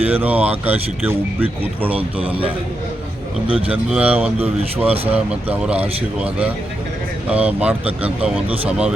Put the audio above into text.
ಏನೋ ಆಕಾಶಕ್ಕೆ ಉಬ್ಬಿ ಕೂತ್ಕೊಳ್ಳುವಂಥದ್ದಲ್ಲ. ಒಂದು ಜನರ ಒಂದು ವಿಶ್ವಾಸ ಮತ್ತು ಅವರ ಆಶೀರ್ವಾದ ಮಾಡ್ತಕ್ಕಂಥ ಒಂದು ಸಮಾವೇಶ.